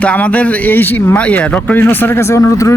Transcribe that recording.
তো আমাদের এই ডক্টর ইউনূস স্যারের কাছে অনুরোধ রইল।